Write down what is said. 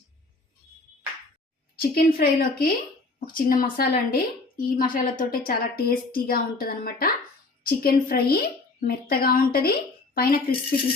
Chicken ఫ్రైలోకి ఒక చిన్న మసాలా అండి. ఈ మసాలాతోటే చాలా టేస్టీగా ఉంటుంది అనమాట. చికెన్ ఫ్రై మెత్తగా ఉంటుంది, పైన క్రిస్పీ.